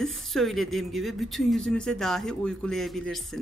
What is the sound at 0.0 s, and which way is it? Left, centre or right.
Speech, centre.